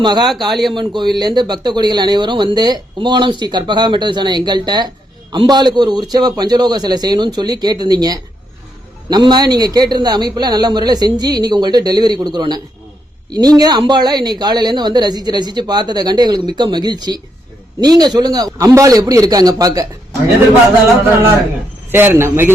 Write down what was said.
மகா காளியம்மன் கோவிலேருந்து பக்த கொடிகள் அனைவரும் வந்து கும்பகோணம் ஸ்ரீ கற்பகா மெட்டல்ஸ் ஆன எங்கள்கிட்ட அம்பாளுக்கு ஒரு உற்சவ பஞ்சலோக சிலை செய்யணும்னு சொல்லி கேட்டிருந்தீங்க. நம்ம நீங்க கேட்டிருந்த அமைப்புல நல்ல முறையில் செஞ்சு இன்னைக்கு உங்கள்கிட்ட டெலிவரி கொடுக்குறோன்னு. நீங்க அம்பாளை இன்னைக்கு காலையிலேருந்து வந்து ரசிச்சு ரசிச்சு பார்த்ததை கண்டு எங்களுக்கு மிக்க மகிழ்ச்சி. நீங்க சொல்லுங்க, அம்பாள் எப்படி இருக்காங்க பார்க்க? எதிர்பார்த்த அளவுக்கு நல்லா இருக்குங்க. சரிண்ணா, மகிழ்ச்சி.